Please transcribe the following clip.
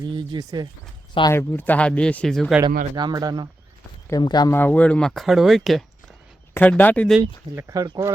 બીજું છે સાહેબ ઉડતા હા દેશી જુગાડ અમારા ગામડાનો, કેમ કે આમાં ઉવેળુમાં ખડ હોય કે ખડ દાટી દઈ એટલે ખડ.